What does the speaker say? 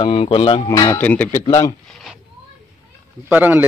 Ang kuwan lang, mga 20 feet lang. Parang ang